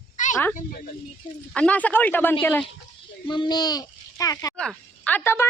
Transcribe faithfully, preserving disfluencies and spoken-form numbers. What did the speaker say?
हा? आणि मासा का उलटा बंद केलाय? मम्मी, काका. का? आता.